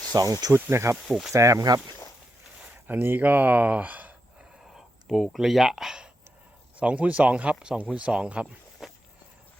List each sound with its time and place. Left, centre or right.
0.1 s speech: right
0.5 s speech: right
1.0 s speech: centre
1.3 s speech: right
2.8 s speech: right
4.7 s speech: centre
6.7 s speech: right
8.8 s walk: centre